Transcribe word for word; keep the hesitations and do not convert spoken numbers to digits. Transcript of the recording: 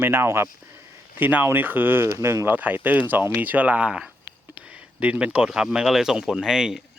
ไม่เน่าครับ ที่เน่านี่คือหนึ่งเราไถตื้นสองมีเชื้อรา ดินเป็นกรดครับ มันก็เลยส่งผลให้